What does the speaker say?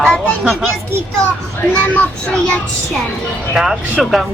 A ten niebieski to Nemo przyjacielu. Tak, szukam.